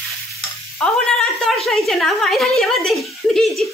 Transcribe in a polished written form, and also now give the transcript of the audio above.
অহনার আর তর সইছে না, ফাইনালি এবার দেখিয়ে দিয়েছি।